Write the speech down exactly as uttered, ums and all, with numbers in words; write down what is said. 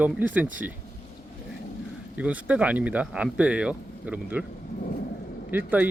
일 센티미터. 이건 수배가 아닙니다. 암배예요, 여러분들. 일.